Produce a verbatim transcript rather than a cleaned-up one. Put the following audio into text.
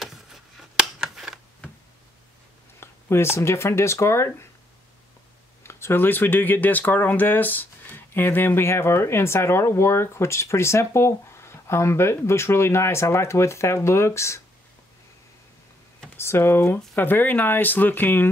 With some different disc art. So at least we do get disc art on this. And then we have our inside artwork, which is pretty simple, um, but it looks really nice. I like the way that that looks. So a very nice looking